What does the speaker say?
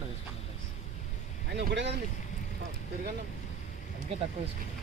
ఆయన ఒకటే కదండి పెరుగన్నం. అందుకే తక్కువ తీసుకున్నాం.